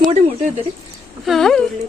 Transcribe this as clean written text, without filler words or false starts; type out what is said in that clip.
मोठे मोठे होते रे. आपण तोडले.